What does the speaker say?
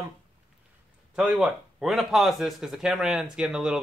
Tell you what, we're going to pause this because the cameraman's getting a little